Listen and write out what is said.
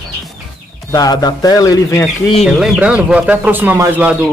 Da tela, ele vem aqui. Lembrando, vou até aproximar mais lá do.